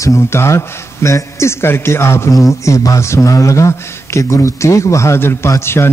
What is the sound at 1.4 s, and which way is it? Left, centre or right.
A man's voice, left.